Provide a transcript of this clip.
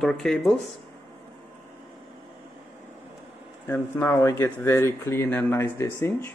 Cables. And now I get very clean and nice Desinch.